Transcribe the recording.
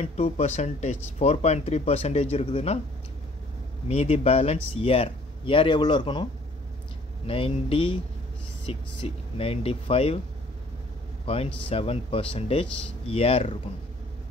2%, 4.3% இருக்குதுன்னா மீதி பேலன்ஸ் ஏர். ஏர் எவ்வளோ இருக்கணும்? 96, 95.7% ஏர் இருக்கணும்.